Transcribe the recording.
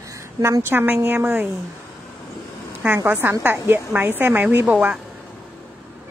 500 anh em ơi. Hàng có sẵn tại điện máy xe máy Huy Bộ ạ.